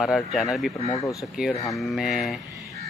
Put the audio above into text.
हमारा चैनल भी प्रमोट हो सके और हमें।